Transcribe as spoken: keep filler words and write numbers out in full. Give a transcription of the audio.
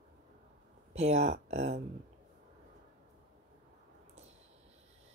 Per ähm,